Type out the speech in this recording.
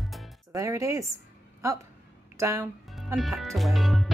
So there it is, up, down and packed away.